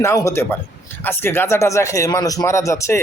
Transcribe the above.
নাও হতে পারে। আজকে গাঁজা টাজা খেয়ে মানুষ মারা যাচ্ছে।